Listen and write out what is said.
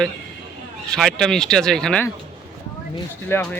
60টা মিষ্টি আছে এখানে। মিষ্টি নেওয়া হয়ে।